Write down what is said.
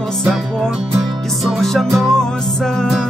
Sabor de sorte a nossa.